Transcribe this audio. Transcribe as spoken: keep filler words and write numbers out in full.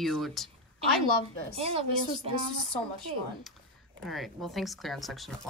Cute. I love this. This And the wheel spin on was this was so much too. fun. All right. Well, thanks, clearance section.